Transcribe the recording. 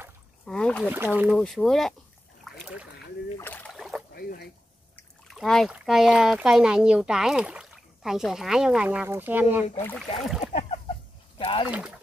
Đấy, vượt đầu nổi suối đấy. Đây, cây này nhiều trái này. Thành sẽ hái cho cả nhà cùng xem nha. Cá đi.